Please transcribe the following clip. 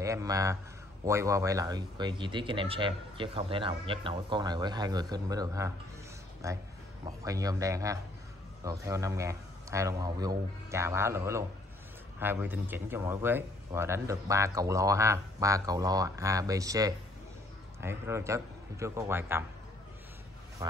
Em quay qua quay lại quay chi tiết cho anh em xem, chứ không thể nào nhấc nổi con này với hai người khinh mới được ha. Đây, một khoai nhôm đen ha, rồi theo 5.000, hai đồng hồ VU chà bá lửa luôn, hai vi tinh chỉnh cho mỗi vế và đánh được 3 cầu lo ha, 3 cầu lo ABC. Đấy, rất là chất, chưa có vài cầm. Và